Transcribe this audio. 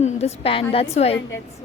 This pan, that's why.